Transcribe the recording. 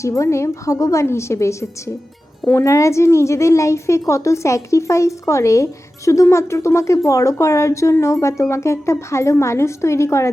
জীবনে ভগবান হিসেবে এসেছে। ওনারা যে নিজেদের লাইফে কত স্যাক্রিফাইস করে শুধুমাত্র তোমাকে বড় করার জন্য বা তোমাকে একটা ভালো মানুষ তৈরি করার।